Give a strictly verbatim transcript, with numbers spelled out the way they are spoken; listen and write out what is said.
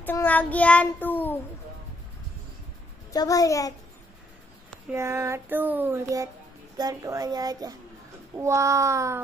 Lagian tuh. Coba lihat. Nah, tuh lihat gantungannya aja. Wow.